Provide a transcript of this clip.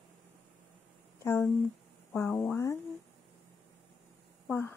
Daun bawang. Wah.